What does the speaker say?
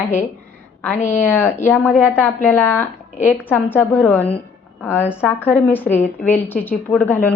आहे. आणि यामध्ये आता आपल्याला 1 चमचा भरून साखर मिश्रित वेलचीची पूड घालून.